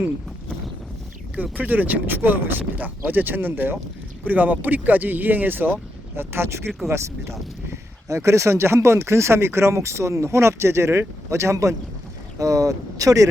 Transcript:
그 풀들은 지금 죽어가고 있습니다. 어제 쳤는데요. 그리고 아마 뿌리까지 이행해서 다 죽일 것 같습니다. 그래서 이제 한번 근사미 그라목손 혼합제제를 어제 한번 처리를.